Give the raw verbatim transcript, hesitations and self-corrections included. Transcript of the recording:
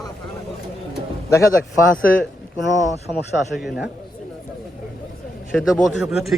দেখা যাক ফাহাসে কোনো সমস্যা আসে কি না। সে তো বলছে সব কিছু ঠিক।